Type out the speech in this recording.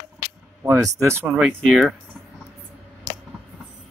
One is this one right here.